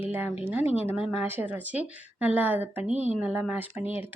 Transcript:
இல்லை அப்படின்னா நீங்கள் இந்த மாதிரி மேஷர் வச்சு நல்லா இது பண்ணி நல்லா மேஷ் பண்ணி எடுத்து.